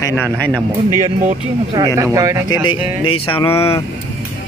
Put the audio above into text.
Hay là một? Liền một chứ làm sao. Liền là một. Thế đây sao nó?